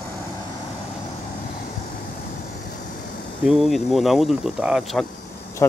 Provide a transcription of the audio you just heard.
여기 뭐 나무들도 다.